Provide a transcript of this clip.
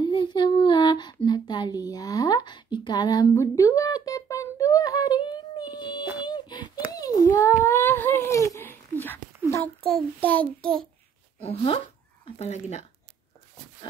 Halo semua, Natalia ikat rambut dua, kepang dua hari ini. Iya. Iya. Apa lagi nak?